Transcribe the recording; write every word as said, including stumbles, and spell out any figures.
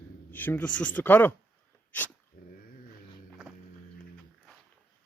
Şimdi sustu Karo. Şşt.